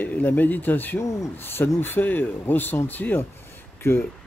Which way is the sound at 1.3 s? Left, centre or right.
Left.